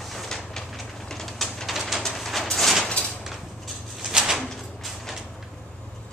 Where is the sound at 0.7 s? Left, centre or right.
Centre.